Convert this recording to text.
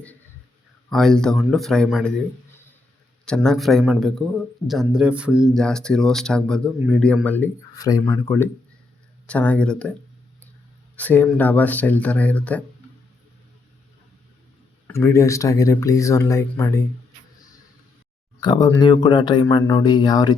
Oil ತೊಗೊಂಡು fry ಮಾಡಿದ್ದೀವಿ. ಚೆನ್ನಾಗಿ ಫ್ರೈ ಮಾಡಬೇಕು, ಅಂದರೆ ಫುಲ್ ಜಾಸ್ತಿ ರೋಸ್ಟ್ ಆಗಬಾರ್ದು, ಮೀಡಿಯಮಲ್ಲಿ ಫ್ರೈ ಮಾಡ್ಕೊಳ್ಳಿ, ಚೆನ್ನಾಗಿರುತ್ತೆ. ಸೇಮ್ ಡಾಬಾ ಸ್ಟೈಲ್ ಥರ ಇರುತ್ತೆ. ವಿಡಿಯೋ ಇಷ್ಟ ಆಗಿದ್ರೆ ಪ್ಲೀಸ್ ಒಂದು ಲೈಕ್ ಮಾಡಿ. ಕಬಾಬ್ ನೀವು ಕೂಡ ಟ್ರೈ ಮಾಡಿ ನೋಡಿ ಯಾವ ರೀತಿ.